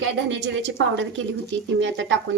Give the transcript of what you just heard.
काय धने जिऱ्याची पावडर केली होती ती मी आता टाकून.